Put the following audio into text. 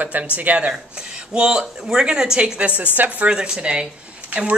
Put them together. Well, we're going to take this a step further today, and we're